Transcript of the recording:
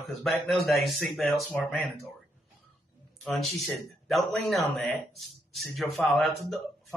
Because back in those days, seatbelts weren't mandatory. And she said, "Don't lean on that." Said, "You'll fall out the